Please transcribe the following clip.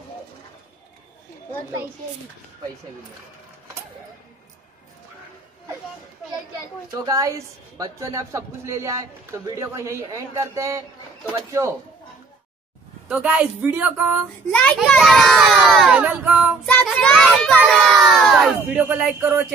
और पैसे भी। पैसे भी ले। तो गाइस बच्चों ने अब सब कुछ ले लिया है, तो वीडियो को यहीं एंड करते हैं। तो बच्चों, तो गाइस वीडियो को लाइक करो, चैनल को सब्सक्राइब करो। गाइस वीडियो को लाइक करो।